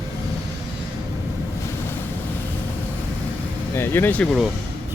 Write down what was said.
네, 이런 식으로.